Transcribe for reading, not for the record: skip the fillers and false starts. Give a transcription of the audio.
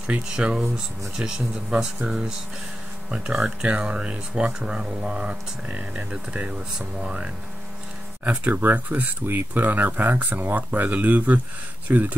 Street shows, magicians and buskers, went to art galleries, walked around a lot, and ended the day with some wine. After breakfast, we put on our packs and walked by the Louvre through the